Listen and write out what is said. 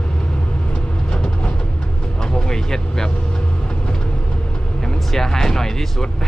แล้วผมก็เฮ็ดแบบ ให้มันเสียหายหน่อยที่สุด